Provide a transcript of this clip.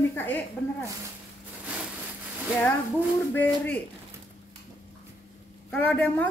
Nih Kak, beneran. Ya, Burberry. Kalau ada yang mau.